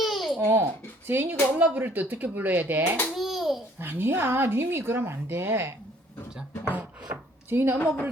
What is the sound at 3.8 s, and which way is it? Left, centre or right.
Speech, right.